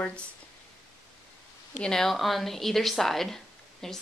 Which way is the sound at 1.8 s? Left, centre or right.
Centre.